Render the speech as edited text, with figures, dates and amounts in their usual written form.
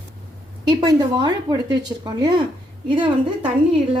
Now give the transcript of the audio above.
இப்போ இந்த வாழைப்பூ எடுத்து வச்சுருக்கோம் இல்லையா, இதை வந்து தண்ணி.